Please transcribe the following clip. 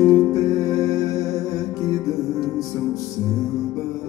O pé que dança um samba.